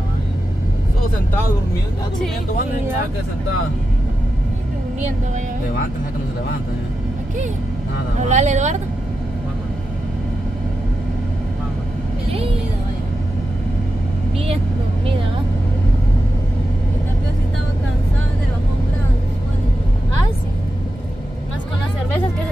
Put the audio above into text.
Solo sentado durmiendo, ya durmiendo, van a que sentado. Durmiendo, vaya. Levanta, que no se levanta. Aquí. Nada. Háblale, Eduardo. Vamos. Vamos. Sí. Bien dormida, ¿va? Y también sí estaba cansada, le bajó un gran sueño. Ah, sí. Más con las cervezas que se